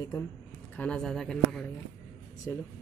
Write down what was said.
कम खाना ज़्यादा करना पड़ेगा। चलो।